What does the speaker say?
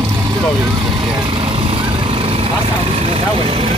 It's probably this way, yeah. Last time we went that way.